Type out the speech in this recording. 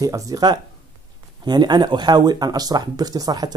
أصدقاء. يعني أنا أحاول أن أشرح باختصار حتى.